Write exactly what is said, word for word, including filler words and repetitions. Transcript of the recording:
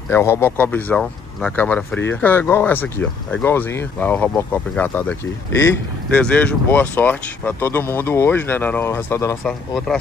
É o Robocopzão na câmara fria. É igual essa aqui, ó. É igualzinho. Lá o Robocop engatado aqui. E desejo boa sorte pra todo mundo hoje, né? No resultado da nossa outra.